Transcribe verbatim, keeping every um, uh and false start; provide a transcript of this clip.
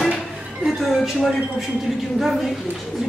Это человек, в общем-то, легендарный.